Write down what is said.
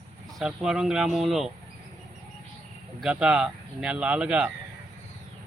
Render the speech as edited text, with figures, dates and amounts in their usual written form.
సర్పవరం గ్రామంలో గత నెలలుగా.